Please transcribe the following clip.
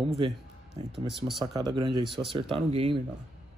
Vamos ver. Então vai ser uma sacada grande aí. Se eu acertar no game, galera.